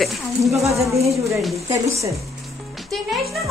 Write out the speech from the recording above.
ఇంకా కొంచెం తిని చూడండి, తెలుస్తుంది. తినేసిన.